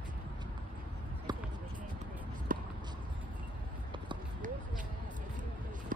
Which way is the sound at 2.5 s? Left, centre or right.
Right.